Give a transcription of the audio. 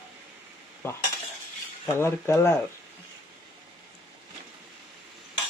Colour colour.